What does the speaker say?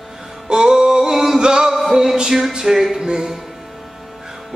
Oh, love, won't you take me?